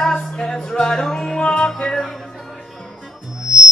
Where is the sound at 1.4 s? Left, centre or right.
Left.